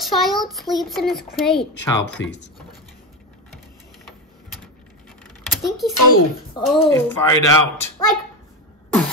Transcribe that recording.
Child sleeps in his crate. Child, please. I think he sleeps. Oh. It fired out. Like.